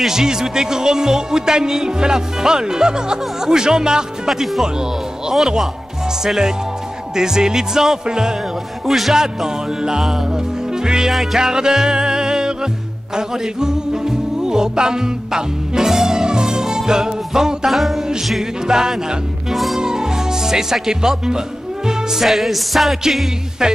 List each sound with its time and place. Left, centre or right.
0.1 s speech: centre
6.2 s speech: centre
8.8 s music: centre
9.1 s speech: centre
11.3 s music: right
17.6 s music: centre
18.7 s speech: right
19.5 s music: centre
19.8 s music: right
20.7 s speech: centre
22.2 s music: centre
23.6 s speech: centre